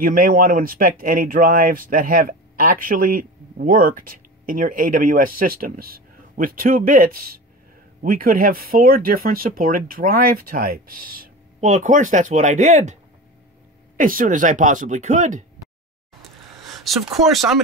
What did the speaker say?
You may want to inspect any drives that have actually worked in your AWS systems. With 2 bits, we could have 4 different supported drive types. Well, of course, that's what I did as soon as I possibly could. So, of course, I'm